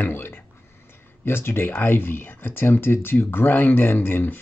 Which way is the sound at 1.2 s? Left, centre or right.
Left.